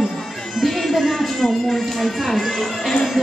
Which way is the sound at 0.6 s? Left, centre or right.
Centre.